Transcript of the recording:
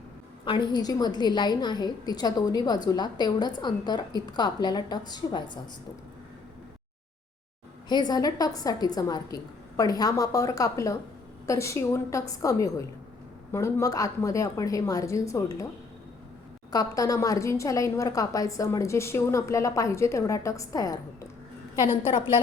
आणि ही जी मधली लाईन आहे तिच्या दोन्ही बाजूला तेवढंच अंतर इतकं आपल्याला टक्स शिवायचा असतो. हे झालं टक्ससाठीचं मार्किंग. पण ह्या मापावर कापलं तर शिवून टक्स कमी होईल, म्हणून मग आतमध्ये आपण हे मार्जिन सोडलं. कापताना मार्जिनच्या लाईनवर कापायचं, म्हणजे शिवून आपल्याला पाहिजे तेवढा टक्स तयार होतो. त्यानंतर आपल्याला.